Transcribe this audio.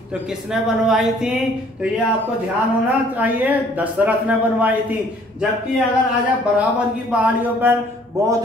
तो किसने बनवाई थी? तो ये आपको ध्यान होना चाहिए, दशरथ ने बनवाई थी। जबकि अगर आ जाए बराबर की पहाड़ियों पर बौद्ध।